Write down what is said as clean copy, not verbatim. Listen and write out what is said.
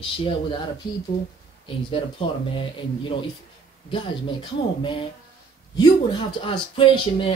Share with other people, and it's very important, man. And you know, if guys, man, come on, man, you're gonna have to ask question, man.